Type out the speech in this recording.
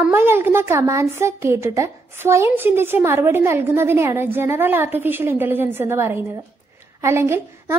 നമ്മൾ നൽകുന്ന കമാൻഡ്സ് കേട്ടിട്ട് സ്വയം ചിന്തിച്ച് മറുപടി നൽകുന്നതിനെയാണ് general artificial intelligence എന്ന് പറയുന്നത്. അല്ലെങ്കിൽ